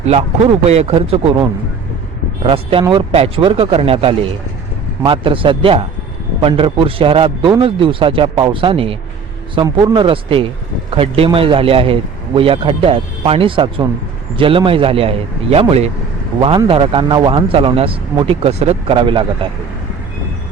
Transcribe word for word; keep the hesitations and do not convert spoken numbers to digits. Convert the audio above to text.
लाखो रुपये खर्च करून रस्त्यांवर पॅचवर्क करण्यात आले. मात्र सध्या पंढरपूर शहरात दोनच दिवसाच्या पावसाने संपूर्ण रस्ते खड्डेमय झाले आहेत व या खड्ड्यात पाणी साचून जलमय झाले आहेत. यामुळे वाहनधारकांना वाहन चालवण्यास मोठी कसरत करावी लागत आहे.